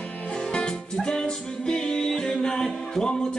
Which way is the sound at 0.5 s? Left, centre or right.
Left.